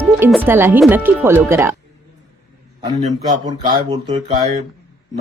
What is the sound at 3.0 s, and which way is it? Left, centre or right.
Speech, centre.